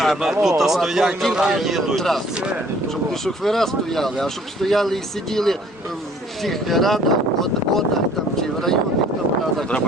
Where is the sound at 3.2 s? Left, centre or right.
Centre.